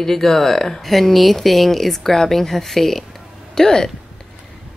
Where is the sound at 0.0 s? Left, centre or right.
Centre.